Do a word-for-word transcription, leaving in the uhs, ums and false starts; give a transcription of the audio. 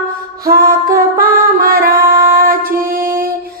हाक पामराची.